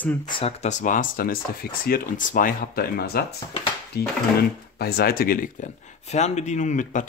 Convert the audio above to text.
Zack, das war's, dann ist der fixiert und zwei habt ihr im Ersatz. Die können beiseite gelegt werden. Fernbedienung mit Batterie.